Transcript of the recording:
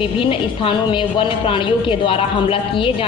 विभिन्न स्थानों में वन्य प्राणियों के द्वारा हमला किए जाने।